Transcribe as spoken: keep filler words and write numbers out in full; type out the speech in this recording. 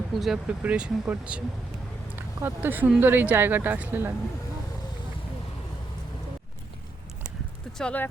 পূজা preparation করছে। কত সুন্দর এই জায়গাটা আসলে লাগে। তো চলো।